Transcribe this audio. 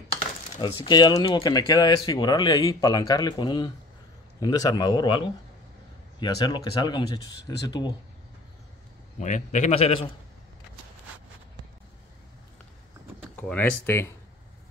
Así que ya lo único que me queda es figurarle ahí, palancarle con un desarmador o algo. Y hacer lo que salga, muchachos, ese tubo. Muy bien, déjenme hacer eso. Con este.